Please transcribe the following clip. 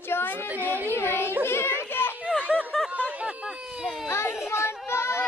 Join in any reindeer game.